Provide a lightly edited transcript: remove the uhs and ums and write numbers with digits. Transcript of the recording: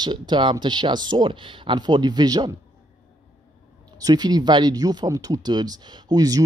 to share a sword and for division. So if he divided you from two-thirds, who is you